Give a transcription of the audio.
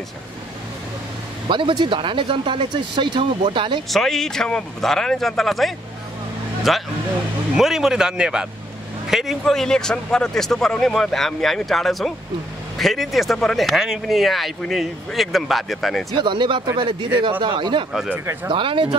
छ। भनेपछि धराने जनताले चाहिँ सही ठाउँमा भोट हाले? सही ठाउँमा धराने जनतालाई चाहिँ मुरी मुरी धन्यवाद। फेरिको इलेक्सन पर त्यस्तो पऱ्यो भने हामी टाढा छौँ, फेरि त्यस्तो पऱ्यो भने हामी पनि यहाँ आइपुग्ने एकदम बाध्यता नै छ। यो धन्यवाद तपाईँले दिँदै गर्दा होइन, धराने।